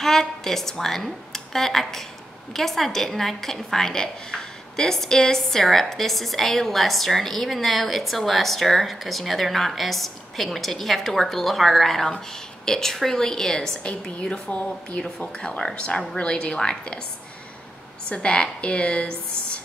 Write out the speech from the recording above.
Had this one, but I guess I didn't. I couldn't find it. This is Syrup. This is a luster, and even though it's a luster, because you know they're not as pigmented, you have to work a little harder at them. It truly is a beautiful, beautiful color. So I really do like this. So that is